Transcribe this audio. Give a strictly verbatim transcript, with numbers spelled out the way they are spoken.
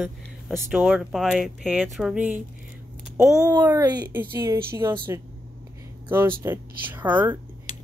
a store to buy pants for me, or it's either she goes to goes to church.